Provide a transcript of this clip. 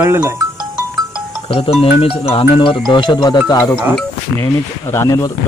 कळलेलं आहे. खरं तर नेहमीच राणेंवर दहशतवादाचा आरोप, नेहमीच राणेंवर.